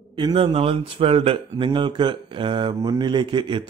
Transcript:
ഇന്ന് നളൻസ് വേൾഡ് നിങ്ങൾക്ക് മുന്നിലേക്ക്.